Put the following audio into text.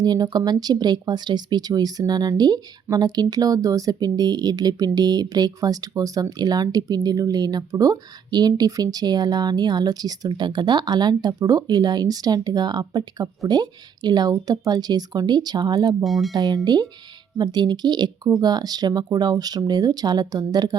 నేను ఒక మంచి బ్రేక్ఫాస్ట్ రెసిపీ చూపిస్తున్నానండి. మనకింట్లో దోశ పిండి, ఇడ్లీ పిండి బ్రేక్ఫాస్ట్ కోసం ఎలాంటి పిండిలు లేనప్పుడు ఏం టిఫిన్ చేయాలా అని ఆలోచిస్తుంటాం కదా. అలాంటప్పుడు ఇలా ఇన్స్టెంట్గా అప్పటికప్పుడే ఇలా ఊతప్పాలు చేసుకోండి, చాలా బాగుంటాయండి. మరి దీనికి ఎక్కువగా శ్రమ కూడా అవసరం లేదు, చాలా తొందరగా.